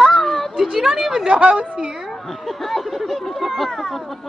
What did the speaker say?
Did you not even know I was here?